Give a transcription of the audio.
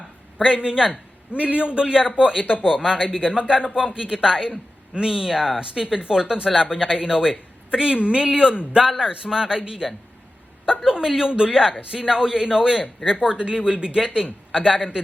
Premyo niyan. Milyong dolyar po. Ito po, mga kaibigan. Magkano po ang kikitain ni Stephen Fulton sa laban niya kay Inoue? $3 million, mga kaibigan. 3 milyong dolyar. Si Naoya Inoue reportedly will be getting a guaranteed